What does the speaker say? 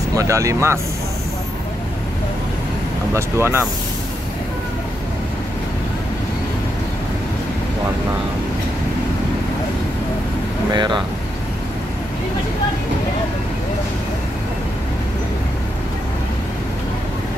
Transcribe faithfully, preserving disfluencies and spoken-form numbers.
Medali emas enam belas dua puluh enam warna merah.